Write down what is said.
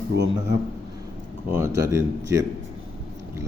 รวมนะครับ ก็จะเด่น7